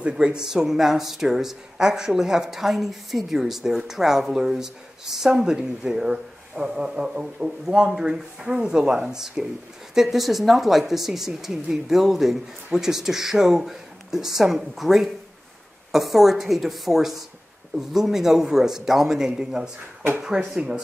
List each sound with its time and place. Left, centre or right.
0.1 s speech: centre